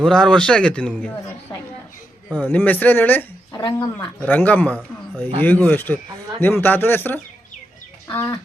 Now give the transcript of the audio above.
106 ವರ್ಷ ಆಗೈತಿ ನಿಮಗೆ. 100 ವರ್ಷ ಆಗಿದೆ. ಹಾಂ, ನಿಮ್ಮ ಹೆಸ್ರೇನು ಹೇಳಿ? ರಂಗಮ್ಮ. ರಂಗಮ್ಮ. ಈಗೂ ಎಷ್ಟು? ನಿಮ್ಮ ತಾತನ ಹೆಸರು? ಆ.